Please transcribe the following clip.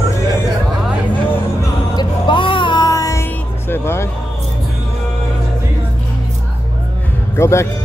Goodbye. Say bye. Go back.